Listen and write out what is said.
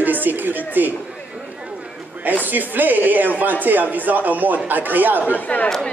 De sécurité, insufflé et inventé en visant un monde agréable.